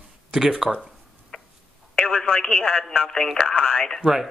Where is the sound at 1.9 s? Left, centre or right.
Left.